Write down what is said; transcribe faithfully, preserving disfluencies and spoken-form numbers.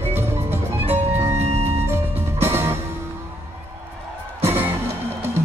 (no speech)